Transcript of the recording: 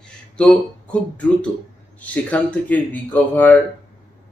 তো খুব দ্রুত সেখান থেকে রিকভার।